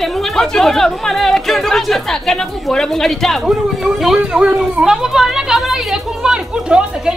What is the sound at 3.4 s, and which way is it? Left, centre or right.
Speech, centre.